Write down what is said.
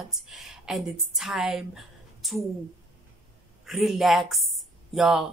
And it's time to relax, y'all.